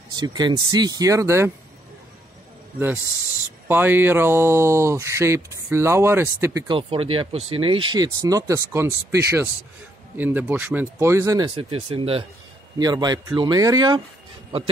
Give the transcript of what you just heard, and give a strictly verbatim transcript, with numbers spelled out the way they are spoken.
As you can see here, the, the spiral shaped flower is typical for the Apocynaceae. It's not as conspicuous in the Bushman's poison as it is in the nearby plumeria. But